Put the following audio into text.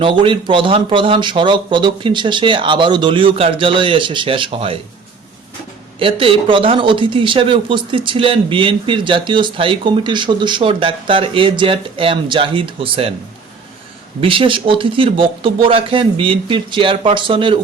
নগরীর প্রধান প্রধান সড়ক প্রদক্ষিণ শেষে আবারও দলীয় কার্যালয়ে এসে শেষ হয়। এতে প্রধান অতিথি হিসেবে উপস্থিত ছিলেন বিএনপির জাতীয় স্থায়ী কমিটির সদস্য doctor AZM Zahid Hossain. বিশেষ অতিথির বক্তব্য রাখেন বিএনপির চেয়ারপারসনের।